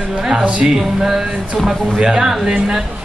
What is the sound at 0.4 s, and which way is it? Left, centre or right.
Speech, right.